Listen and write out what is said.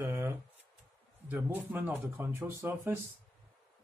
The movement of the control surface.